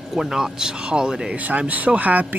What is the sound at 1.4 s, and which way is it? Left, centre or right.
Speech, right.